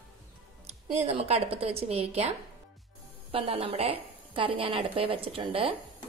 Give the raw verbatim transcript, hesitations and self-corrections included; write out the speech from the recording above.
ഇനി നമുക്ക് അടുപ്പത്ത് വെച്ച് വേവിക്കാം. ഇപ്പം എന്താ നമ്മുടെ കറി ഞാൻ അടുപ്പേ വെച്ചിട്ടുണ്ട്.